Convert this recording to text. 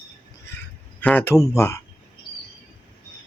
5 ทุ่มกว่า